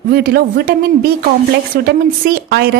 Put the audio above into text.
వీటిలో vitamin B complex, vitamin C, iron.